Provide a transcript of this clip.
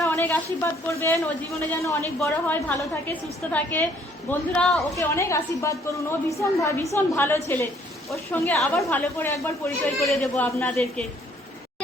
অনেক আশীর্বাদ করবেন, ও জীবনে যেন অনেক বড় হয়, ভালো থাকে, সুস্থ থাকে। বন্ধুরা, ওকে অনেক আশীর্বাদ করুন, ও ভীষণ ভীষণ ভালো ছেলে। ওর সঙ্গে আবার ভালো করে একবার পরিচয় করে দেবো আপনাদেরকে।